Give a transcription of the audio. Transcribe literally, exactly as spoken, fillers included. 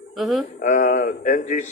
Mhm. Uh, N G C.